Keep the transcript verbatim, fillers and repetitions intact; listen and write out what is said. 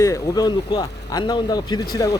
오백 원 넣고 안 나온다고 비누칠하고.